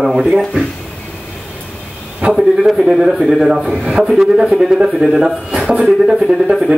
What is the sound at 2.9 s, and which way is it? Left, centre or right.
Speech, centre.